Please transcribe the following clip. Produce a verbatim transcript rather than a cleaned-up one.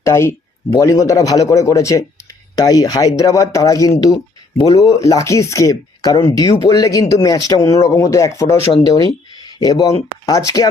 তাই বোলিংও তারা ভালো করে করেছে। তাই হায়দ্রাবাদ তারা কিন্তু বলবো লাকি স্কেপ, কারণ ডিউ পড়লে কিন্তু ম্যাচটা অন্যরকম হতো, এক ফোঁটাও সন্দেহ নেই। এবং আজকে।